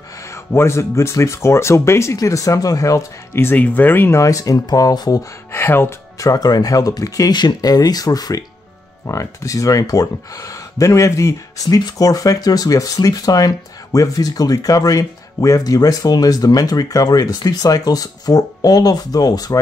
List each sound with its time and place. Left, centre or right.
0.3 s speech: left
3.3 s speech: left
4.2 s speech: left
5.5 s speech: left
6.1 s speech: left
9.0 s speech: left